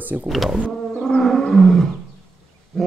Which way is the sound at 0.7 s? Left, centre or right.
Centre.